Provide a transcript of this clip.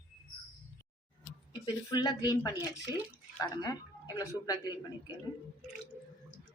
இப்போ இது ஃபுல்லாக க்ளீன் பண்ணியாச்சு. பாருங்கள் எவ்வளோ சூப்பராக க்ளீன் பண்ணியிருக்கேன்னு.